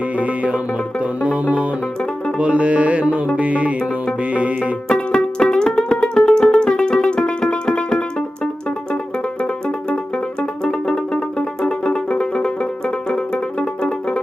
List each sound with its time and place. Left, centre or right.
0.2 s music: right
4.9 s music: centre
9.4 s music: left
12.2 s banjo: left
13.1 s music: left